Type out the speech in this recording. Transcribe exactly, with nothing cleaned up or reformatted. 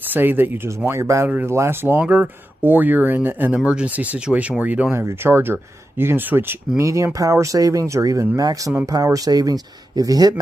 Say that you just want your battery to last longer, or you're in an emergency situation where you don't have your charger. You can switch medium power savings or even maximum power savings. If you hit